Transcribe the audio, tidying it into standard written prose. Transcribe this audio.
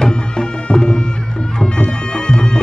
(no speech)